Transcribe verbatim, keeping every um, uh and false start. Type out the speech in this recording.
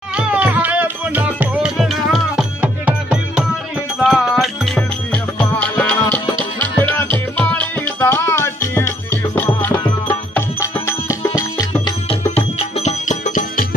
ऐब ना खोलना, नंगड़ा दी माणी दा जीअं तीअं पालना, नंगड़ा दी माणी दा जीअं तीअं पालना।